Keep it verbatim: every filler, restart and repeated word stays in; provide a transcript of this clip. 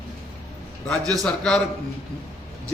राज्य सरकार.